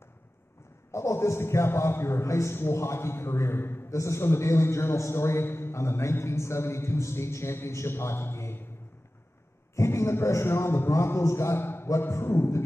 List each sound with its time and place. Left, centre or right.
0.9 s a man's voice: left
3.9 s a man's voice: left
9.8 s a man's voice: left